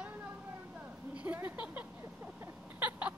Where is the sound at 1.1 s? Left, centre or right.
Centre.